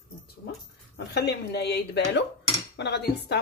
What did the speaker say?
هانتوما غنخليهم هنايا يدبالوا، وأنا غادي نستمر.